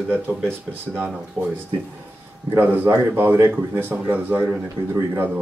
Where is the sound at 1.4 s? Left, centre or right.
Centre.